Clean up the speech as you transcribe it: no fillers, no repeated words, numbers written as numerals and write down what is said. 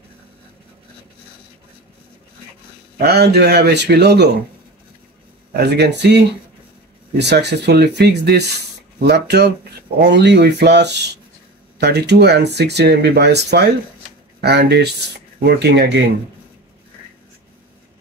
And you have HP logo. As you can see, we successfully fixed this laptop. Only we flash 32 and 16 MB BIOS file, and it's working again.